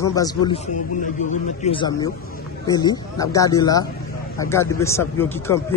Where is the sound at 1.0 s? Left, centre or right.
Left.